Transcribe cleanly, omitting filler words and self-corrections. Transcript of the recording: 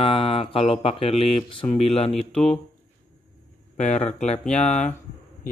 Nah, kalau pakai lip 9 itu per klepnya.